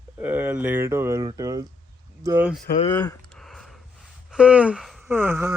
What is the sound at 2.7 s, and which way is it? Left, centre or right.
Speech, centre.